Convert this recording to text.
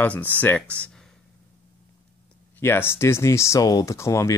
2006. Yes, Disney sold the Columbia